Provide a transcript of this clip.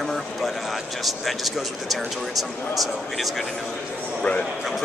But that just goes with the territory at some point, so it is good to know. Right.